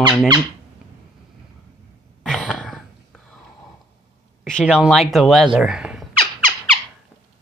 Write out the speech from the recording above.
Morning. She don't like the weather.